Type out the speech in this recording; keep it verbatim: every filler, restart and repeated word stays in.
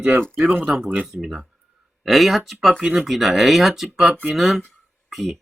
이제 일 번부터 한번 보겠습니다. A 합집합 B는 B다. A 합집합 B는 B.